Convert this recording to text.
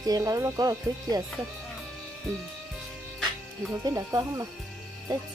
Chị nó có là thứ chia sao. Ừ. Thì cái đó có không mà.